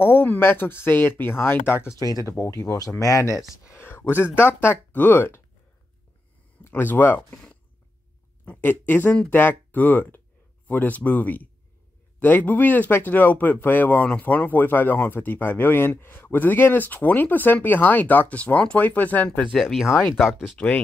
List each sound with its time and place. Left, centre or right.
0.0 s speech: left
3.0 s speech: left
3.3 s speech: centre
3.7 s speech: left
6.7 s speech: left
8.5 s speech: left
19.5 s speech: centre
20.5 s speech: centre